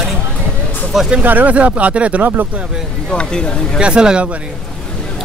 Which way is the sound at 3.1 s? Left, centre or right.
Centre.